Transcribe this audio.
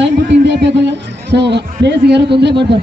Line ಬಿಟ್ಟು ಹಿಂದೆ ಇರಬೇಕು. ಸೊ ಪ್ಲೇಸ್ಗೆ ಯಾರು ತೊಂದರೆ ಮಾಡಬಾರ್ದು.